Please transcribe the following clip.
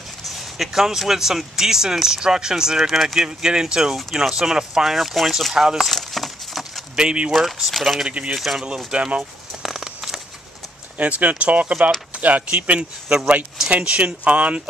It comes with some decent instructions that are going to get into, you know, some of the finer points of how this baby works, but I'm going to give you kind of a little demo. And it's going to talk about keeping the right tension on.